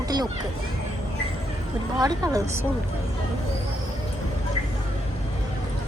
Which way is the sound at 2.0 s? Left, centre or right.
Centre.